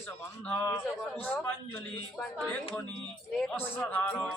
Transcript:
গন্ধ পুষ্পাঞ্জলি লেখনী মৎস্যাধার।